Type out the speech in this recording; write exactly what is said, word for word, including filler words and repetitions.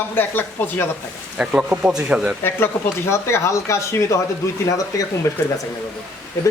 এক লাখ পঁচিশ হাজার টাকা। এক লক্ষ পঁচিশ হাজার। এক লক্ষ পঁচিশ হাজার টাকা, হালকা সীমিত হয়তো দুই তিন হাজার টাকা কম বেশ করে বেচা কিনা করবো।